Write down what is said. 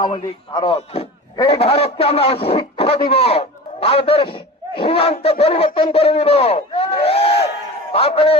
আওয়ামী লীগ ভারত, এই ভারতকে আমরা শিক্ষা দিব, ভারতের সীমান্ত পরিবর্তন করে দিব। ভারতের।